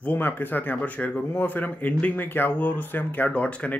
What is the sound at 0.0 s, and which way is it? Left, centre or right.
Speech, left.